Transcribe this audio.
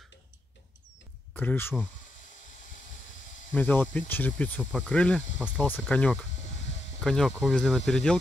Крышу металлочерепицу покрыли, остался конек. Конек увезли на переделку.